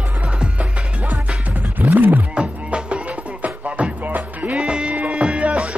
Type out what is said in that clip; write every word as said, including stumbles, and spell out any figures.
Yes.